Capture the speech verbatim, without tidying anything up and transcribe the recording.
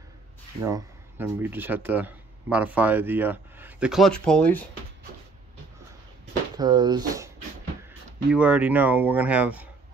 You know, then we just have to modify the uh, the clutch pulleys, because you already know we're gonna have.